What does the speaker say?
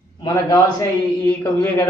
మనకు కావాల్సిన ఈ ఇవే కదా.